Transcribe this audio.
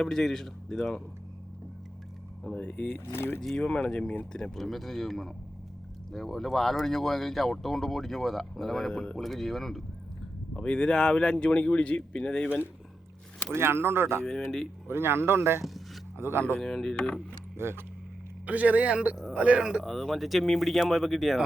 പിടിച്ച ഗിരീഷ്, ഇതാണ്. അതെ, ഈ ജീവൻ വേണം ചെമ്മീനത്തിന് എപ്പോഴും. ചെമ്മീത്തിന് ജീവൻ വേണം. വല്ല വാലൊടിഞ്ഞു പോയെങ്കിലും ചവിട്ട് കൊണ്ട് പൊടിഞ്ഞു പോയതാ. നല്ല പുള്ളിക്ക് ജീവനുണ്ട്. അപ്പോൾ ഇത് രാവിലെ 5 മണിക്ക് പിടിച്ച് പിന്നെ ദൈവൻ ഒരു ഞണ്ടുണ്ട് കേട്ടാ. ജീവന് വേണ്ടി ഒരു ഞണ്ടുണ്ടേ, അത് കണ്ടോ? ജീവന് വേണ്ടിയിട്ട്. ഒരു ചെറിയ ഞണ്ട് വലയിലുണ്ട്. അത് മറ്റേ ചെമ്മീൻ പിടിക്കാൻ പോയപ്പോൾ കിട്ടിയാണ്.